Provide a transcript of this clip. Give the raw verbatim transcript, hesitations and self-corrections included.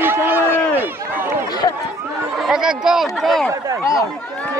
Okay, go, go.